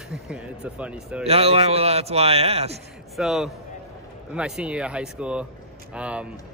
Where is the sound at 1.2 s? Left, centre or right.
Right.